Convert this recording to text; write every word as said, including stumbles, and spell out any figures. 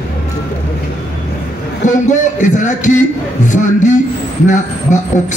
Congo ezalaki vendu na ba.